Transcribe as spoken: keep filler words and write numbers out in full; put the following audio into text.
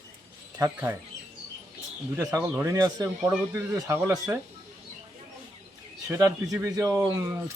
খ্যাত খায়। দুইটা ছাগল ধরে নিয়ে আসছে এবং পরবর্তীতে যে ছাগল আসছে সেটার পিছিয়ে পিছিয়ে ও উম,